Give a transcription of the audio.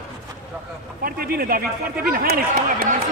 Foarte bine, David, foarte bine. Hai, Alex, că mai sus.